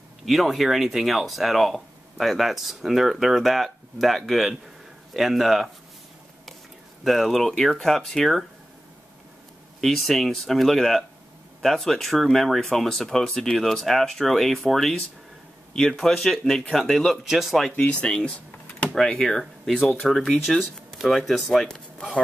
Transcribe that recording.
You don't hear anything else at all. Like that's, and they're that good. And the little ear cups here, these things, I mean, look at that. That's what true memory foam is supposed to do. Those Astro A40s, you'd push it and they'd come. They look just like these things right here. These old Turtle Beaches, they're like this, like hard.